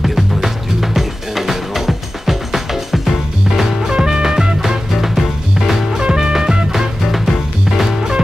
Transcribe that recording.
Influenced you, if any at all?